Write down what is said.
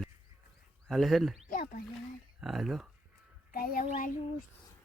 હાલે છે ને? હા, જો.